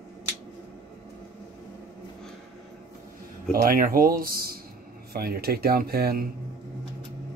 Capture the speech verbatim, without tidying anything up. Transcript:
Align your holes, find your takedown pin.